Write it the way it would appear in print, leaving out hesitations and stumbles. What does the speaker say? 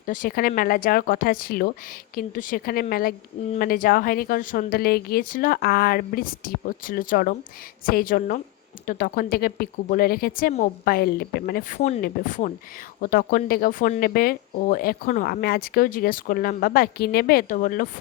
তো সেখানে মেলা যাওয়ার কথা ছিল, কিন্তু সেখানে মেলা মানে যাওয়া হয়নি, কারণ সন্ধ্যা লেগে গিয়েছিলো আর বৃষ্টি পড়ছিলো চরম, সেই জন্য। তো তখন থেকে পিকু বলে রেখেছে মোবাইল নেবে, মানে ফোন নেবে, ফোন। ও তখন থেকে ফোন নেবে। ও এখনও, আমি আজকেও জিজ্ঞেস করলাম বাবা কী নেবে, তো বললো।